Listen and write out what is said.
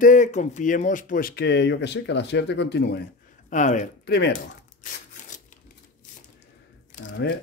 Confiemos pues que, yo que sé, que la suerte continúe. A ver, primero. A ver.